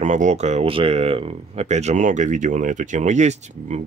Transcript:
Термоблока уже, опять же, много видео на эту тему есть.